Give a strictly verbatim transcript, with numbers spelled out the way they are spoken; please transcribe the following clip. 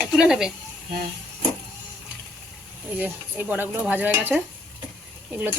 তুলে নেবে। হ্যাঁ। এই যে এই বড়াগুলো ভাজা হয়ে গেছে, এগুলো।